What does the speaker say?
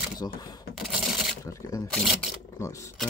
Off. Try to get anything like